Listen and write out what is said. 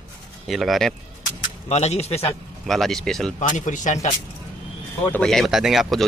ये लगा रहे हैं Balaji special, Balaji special panipuri centre. तो भैया ये बता देंगे आपको जो।